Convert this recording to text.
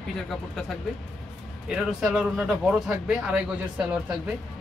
পিঠের কাপড়টা থাকবে। এটারও সালোয়ার ওড়নাটা বড় থাকবে, 2.5 গজের সালোয়ার থাকবে।